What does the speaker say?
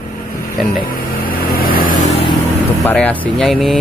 Pendek. Untuk variasinya ini